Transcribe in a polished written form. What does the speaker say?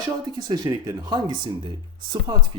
Aşağıdaki seçeneklerin hangisinde sıfat fiil